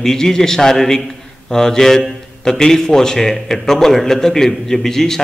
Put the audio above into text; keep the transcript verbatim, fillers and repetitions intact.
બીજી જે શારીરિક જે તકલીફો છે, એ ટ્રબલ એટલે તકલીફ, જે બીજી.